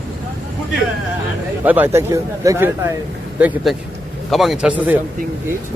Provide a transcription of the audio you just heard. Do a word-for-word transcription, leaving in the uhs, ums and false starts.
Bye bye, thank you, thank you, thank you, thank you. 가방에 잘 쓰세요. Something eat.